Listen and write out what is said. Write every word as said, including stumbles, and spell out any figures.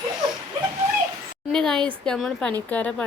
പിന്നെ ഗൈസ്, നമ്മൾ പണിക്കാരെ.